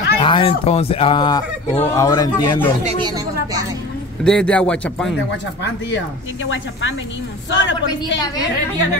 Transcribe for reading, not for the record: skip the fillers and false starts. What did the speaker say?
Ah, entonces, ahora entiendo. Desde Ahuachapán. Desde Ahuachapán, tía. Desde Ahuachapán venimos. Solo por usted.